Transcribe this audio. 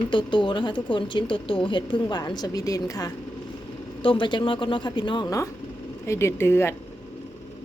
โตๆนะคะ ทุกคนชิ้นโตๆเห็ดผึ้งหวานสวีเดนค่ะ ต้มไปจักหน้อยก็เนาะค่ะพี่น้องเนาะให้เดือดเดือด